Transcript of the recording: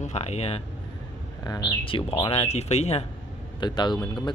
Phải chịu bỏ ra chi phí ha, từ từ mình mới.